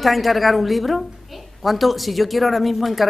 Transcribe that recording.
Encargar un libro? ¿Cuánto, si yo quiero ahora mismo encargar